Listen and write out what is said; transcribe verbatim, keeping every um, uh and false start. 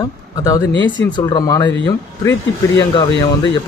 அதாவது நேசின்னு சொல்கிற மாணவியும் பிரீத்தி பிரியங்காவையும் வந்து.